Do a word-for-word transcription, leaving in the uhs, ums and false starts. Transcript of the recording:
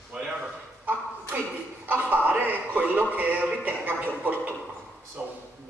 Whatever. A- quindi a fare quello che ritenga più opportuno. So.